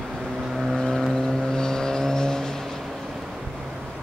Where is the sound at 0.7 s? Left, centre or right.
Centre.